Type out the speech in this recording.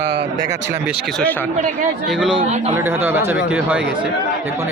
দেখাচ্ছিলাম বেশ কিছু শার্ট, এগুলো অলরেডি হয়তো বেচা বিক্রি হয়ে গেছে। দেখুন।